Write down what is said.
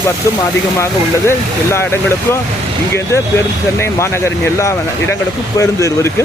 வரத்தும் அதிகமாக உள்ளது. எல்லா இடங்களுக்கும் இங்கேருந்து பேருந்து, சென்னை மாநகரின் எல்லா இடங்களுக்கும் பேருந்து இருக்குது.